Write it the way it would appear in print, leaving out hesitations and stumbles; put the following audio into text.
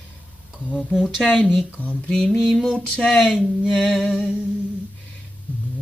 Ko mučenikom primi mučenje.